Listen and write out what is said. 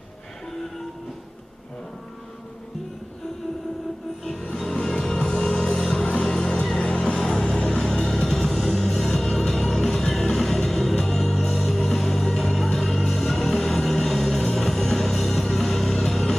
(no speech)